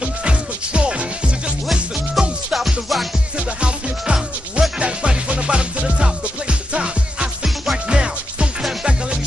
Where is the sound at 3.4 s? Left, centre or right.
Right.